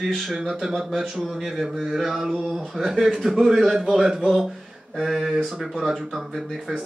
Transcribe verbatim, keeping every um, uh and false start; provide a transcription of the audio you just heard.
Na temat meczu, nie wiem, Realu, który ledwo, ledwo sobie poradził tam w jednej kwestii.